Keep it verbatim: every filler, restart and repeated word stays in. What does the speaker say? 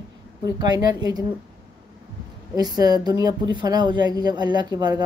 पूरी कायनात एक दिन इस दुनिया पूरी फना हो जाएगी जब अल्लाह की बारगाह।